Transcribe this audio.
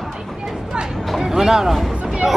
怎么到了？